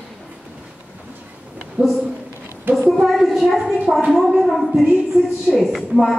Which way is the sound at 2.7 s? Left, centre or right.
Right.